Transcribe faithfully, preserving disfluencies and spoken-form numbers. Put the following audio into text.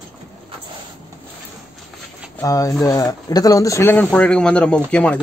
இந்த இடத்துல வந்து ஸ்ரீலங்கன் ப்ராடக்ட்டுக்கு வந்து ரொம்ப முக்கியமானது.